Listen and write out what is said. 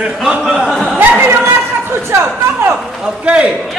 Lekker jongens, gaat goed zo. Kom op. Oké.